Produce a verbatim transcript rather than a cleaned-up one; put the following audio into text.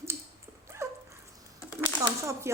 แม่ตองชอบเคี้ยว